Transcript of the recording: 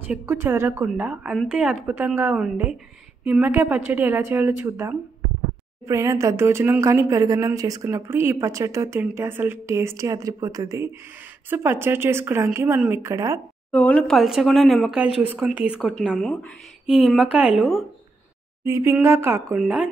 చెక్కు చెదరకుండా అంతే అద్భుతంగా ఉండే నిమ్మకాయ పచ్చడి ఎలా చేయాలో చూద్దాం. ఎప్పుడైనా దద్దోజనం కానీ పెరుగన్నం చేసుకున్నప్పుడు ఈ పచ్చడితో తింటే అసలు టేస్టీ అదిరిపోతుంది. సో పచ్చడి చేసుకోవడానికి మనం ఇక్కడ తోలు పల్చగున్న నిమ్మకాయలు చూసుకొని తీసుకుంటున్నాము. ఈ నిమ్మకాయలు స్లీపింగ్గా కాకుండా